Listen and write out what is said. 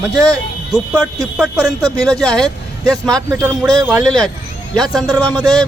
म्हणजे दुप्पट तिप्पटपर्यंत बिलं जे आहेत ते स्मार्ट मीटरमुळे वाढलेले आहेत. या संदर्भामध्ये.